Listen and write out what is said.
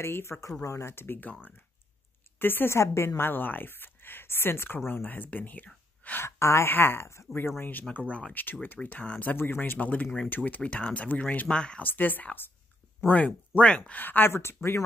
Ready for Corona to be gone. This has been my life since Corona has been here. I have rearranged my garage 2 or 3 times. I've rearranged my living room 2 or 3 times. I've rearranged my house, this house, room. I've rearranged.